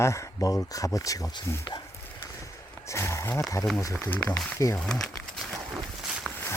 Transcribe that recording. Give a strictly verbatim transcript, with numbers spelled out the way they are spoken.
먹을 값어치가 없습니다. 자, 다른 곳으로 또 이동할게요.